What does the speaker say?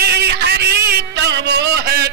अरे तो वो है।